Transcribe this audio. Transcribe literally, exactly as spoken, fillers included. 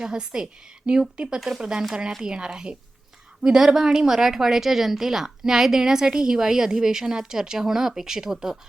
हस्ते नियुक्तीपत्र प्रदान करण्यात येणार आहे. विदर्भ आणि मराठवाड्याच्या जनतेला न्याय देण्यासाठी हिवाळी अधिवेशनात चर्चा होणं अपेक्षित होतं.